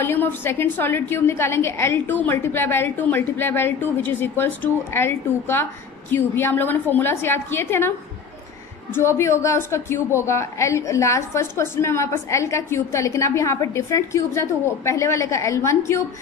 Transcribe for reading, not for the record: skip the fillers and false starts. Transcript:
Volume of second solid cube निकालेंगे L2 multiply by L2 multiply by L2 which is equals to L2 का cube. ये हम लोगों ने फॉर्मूला से याद किए थे ना, जो भी होगा उसका क्यूब होगा। L last first question में हमारे पास L का क्यूब था, लेकिन अब यहाँ पर डिफरेंट क्यूब्स हैं, तो वो पहले वाले का L1 cube.